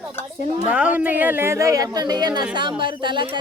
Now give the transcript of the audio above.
బాగున్నాయో లేదో, ఎట్టున్నాయో నా సాంబారు తల.